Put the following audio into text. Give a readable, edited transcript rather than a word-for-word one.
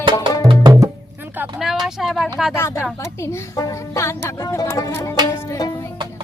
নেওয়া সাহেব আর কাদাটা। পাটি না, কান্না করতে পারবো না। কষ্ট এরকম।